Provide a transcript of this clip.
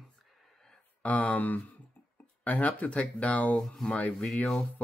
I have to take down my video.